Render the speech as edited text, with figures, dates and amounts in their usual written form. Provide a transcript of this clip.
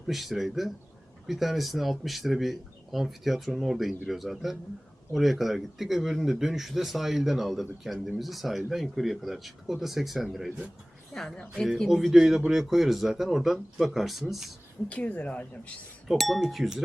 60 liraydı. Bir tanesini 60 lira bir amfiteyatronun orada indiriyor zaten. Oraya kadar gittik. Öbürünün de dönüşü de sahilden aldırdık kendimizi. Sahilden yukarıya kadar çıktık. O da 80 liraydı. Yani O videoyu da buraya koyarız zaten. Oradan bakarsınız. 200 lira harcamışız. Toplam 200 lira.